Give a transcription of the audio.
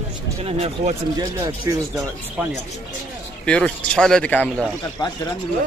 كاين هنا الخواتم ديال perruche ديال اسبانيا. perruche شحال هذيك عامله؟ 4 دراهم.